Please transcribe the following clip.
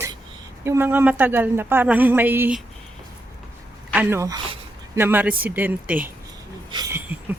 Yung mga matagal na parang may ano, na maresidente.